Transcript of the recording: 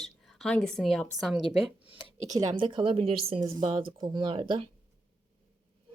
Hangisini yapsam gibi ikilemde kalabilirsiniz bazı konularda.